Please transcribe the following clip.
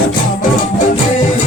(no speech)